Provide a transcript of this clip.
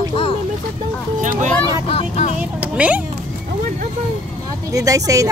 Me? Did I say that?